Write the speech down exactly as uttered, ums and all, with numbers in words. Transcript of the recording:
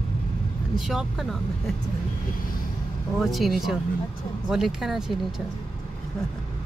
Shop का नाम है वो चीनी चोर, वो लिखा है ना चीनी चोर।